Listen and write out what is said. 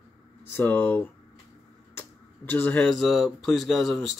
So, just a heads up, please guys understand.